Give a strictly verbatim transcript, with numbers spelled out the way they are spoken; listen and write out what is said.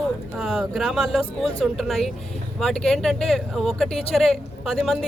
ఆ, గ్రామాల్లో స్కూల్స్ ఉంటున్నాయి. వాటికి ఏంటంటే ఒక టీచరే పది మంది.